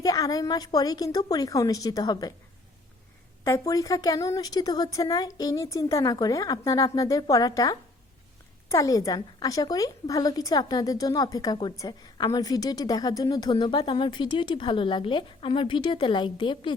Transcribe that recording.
2.5 মাস পরেই কিন্তু পরীক্ষা অনুষ্ঠিত হবে। তাই পরীক্ষা কেন অনুষ্ঠিত হচ্ছে না এই নিয়ে চিন্তা না করে আপনারা আপনাদের পড়াটা চালিয়ে যান। আশা করি ভালো কিছু আপনাদের জন্য অপেক্ষা করছে। আমার ভিডিওটি দেখার জন্য ধন্যবাদ। আমার ভিডিওটি ভালো লাগলে আমার ভিডিওতে লাইক দিয়ে প্লিজ।